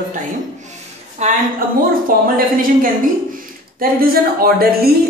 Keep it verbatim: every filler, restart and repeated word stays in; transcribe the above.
Of time. And a more formal definition can be that it is an orderly